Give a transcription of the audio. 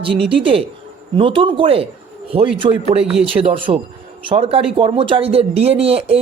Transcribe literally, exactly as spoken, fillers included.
রাজনীতিতে নতুন করে হইচই পড়ে গিয়েছে দর্শক। সরকারি কর্মচারীদের ডিএ নিয়ে এই।